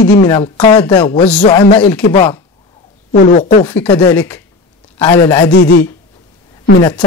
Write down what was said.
من القادة والزعماء الكبار، والوقوف كذلك على العديد من.